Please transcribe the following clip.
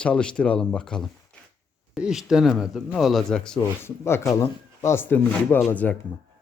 Çalıştıralım bakalım. Hiç denemedim. Ne olacaksa olsun. Bakalım bastığımız gibi alacak mı?